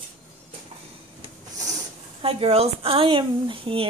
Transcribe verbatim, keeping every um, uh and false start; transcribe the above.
Hi girls, I am here.